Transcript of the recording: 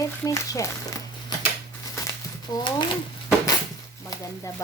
Let me check kung maganda ba.